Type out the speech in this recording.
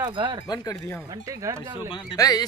घर बंद कर दिया। बंटी घर जाओ। ए।